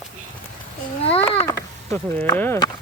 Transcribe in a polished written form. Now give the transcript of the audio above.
Yeah.